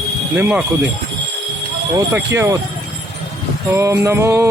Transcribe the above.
Нема куди. Отаке от. Ом намо.